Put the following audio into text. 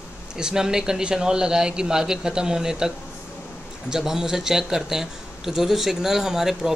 इसमें हमने एक कंडीशन और लगाया कि मार्केट ख़त्म होने तक जब हम उसे चेक करते हैं तो जो जो सिग्नल हमारे।